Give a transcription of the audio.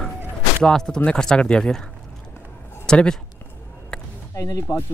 तो आज तो तुमने खर्चा कर दिया, फिर चले फिर फाइनली पहुंच।